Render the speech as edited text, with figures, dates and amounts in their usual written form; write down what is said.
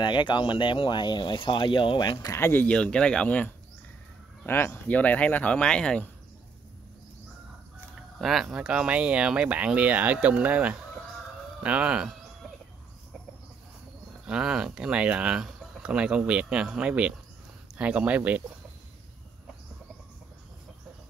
Là cái con mình đem ngoài kho vô các bạn, thả vô giường cho nó rộng nha. Đó, vô đây thấy nó thoải mái hơn. Đó, nó có mấy bạn đi ở chung đó mà. Đó. Đó, cái này là con này con Việt nha, máy Việt, hai con máy Việt.